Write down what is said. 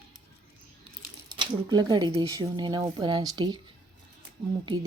થોડુંક લગાડી દઈશું અને એના ઉપર આ સ્ટીક મૂકી.